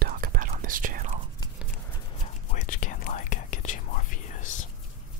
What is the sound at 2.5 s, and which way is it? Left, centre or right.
Whispering, left.